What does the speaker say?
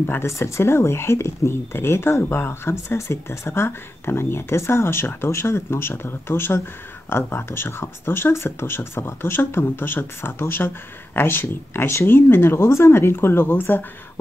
بعد السلسلة 1 2 3 4 5 6 7 8 9 10 11 12 13 14 15 16 17 18 19 20. 20 من الغرزة ما بين كل غرزة.